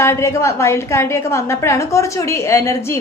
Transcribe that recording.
Wild കാർഡിയൊക്കെ വന്നപ്പോഴാണ് കുറച്ചുകൂടി എനർജിയും.